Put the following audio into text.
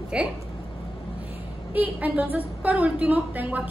¿Ok? Y entonces, por último, tengo aquí